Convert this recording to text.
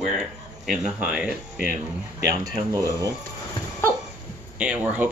We're in the Hyatt in downtown Louisville. Oh. And we're hoping.